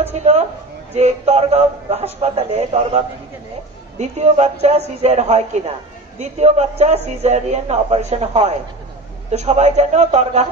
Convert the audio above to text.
ছিল যে তরগাঁও হাসপাতালে, তরগাঁও মেডিকেলে দ্বিতীয় বাচ্চা সিজার হয় কিনা। দ্বিতীয় বাচ্চা সিজারিয়ান অপারেশন হয়, তো সবাই যেন তরগাঁও।